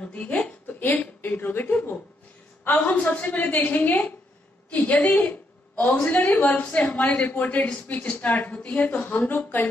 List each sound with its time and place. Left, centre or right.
0.0 s a woman's voice: left
5.2 s a sound: left
6.1 s a woman's voice: left